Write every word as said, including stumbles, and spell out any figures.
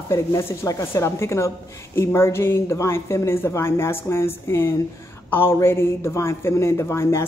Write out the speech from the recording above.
Prophetic message. Like I said, I'm picking up emerging divine feminines, divine masculines, and already divine feminine, divine masculine.